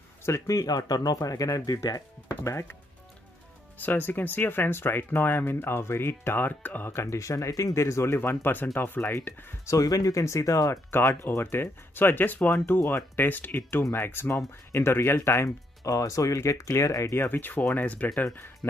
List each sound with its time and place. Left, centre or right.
0.5 s speech: left
2.4 s speech: left
9.8 s speech: left
11.2 s speech: left
18.2 s speech: left